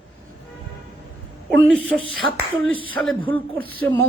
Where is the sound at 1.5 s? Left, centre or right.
Centre.